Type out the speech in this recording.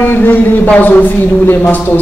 Les basophiles ou les mastocytes.